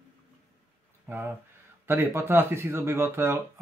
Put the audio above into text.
A tady je 15 000 obyvatel.